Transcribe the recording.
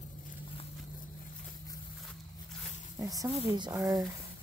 And some of these are